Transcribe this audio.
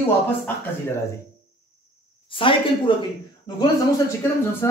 واپس اقه ځای له راځي، cycle پوره کوي. نو ګوره، زموږ سره چې کله زموږ سره.